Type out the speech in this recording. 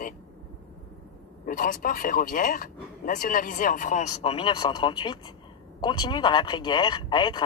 Le transport ferroviaire, nationalisé en France en 1938, continue dans l'après-guerre à être